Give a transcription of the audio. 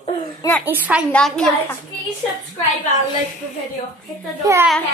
No, he's fine that. Guys, please subscribe and like the video. Hit the Yeah.